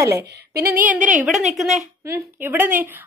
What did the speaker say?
അല്ലേ, പിന്നെ നീ എന്തിനാ ഇവിടെ നിൽക്കുന്നേ? ഇവിടെ നീ.